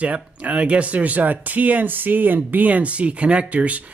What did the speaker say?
I guess there's TNC and BNC connectors.